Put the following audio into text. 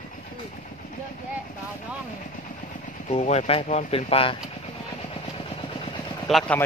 เยอะแยะบ่าวน้อง ปลูกไว้ไปเพราะมันเป็นป่า รักธรรม